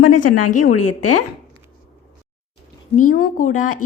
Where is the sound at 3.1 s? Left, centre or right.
Left.